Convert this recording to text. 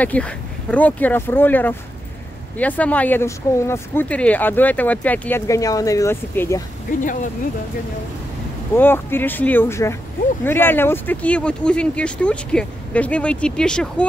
Таких рокеров, роллеров. Я сама еду в школу на скутере, а до этого 5 лет гоняла на велосипеде. Гоняла, ну да, гоняла. Ох, перешли уже. Ух, ну реально, вот в такие вот узенькие штучки должны войти пешеходы.